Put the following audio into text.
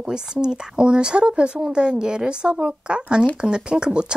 있습니다. 오늘 새로 배송된 얘를 써볼까? 아니, 근데 핑크 못